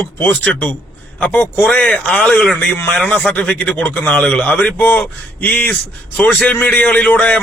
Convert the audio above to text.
Post ഇട്ടു. അപ്പോ കുറെ ആളുകളുണ്ട് ഈ മരണ സർട്ടിഫിക്കറ്റ് കൊടുക്കുന്ന ആളുകൾ. അവരിപ്പോ ഈ സോഷ്യൽ മീഡിയകളിലൂടെ.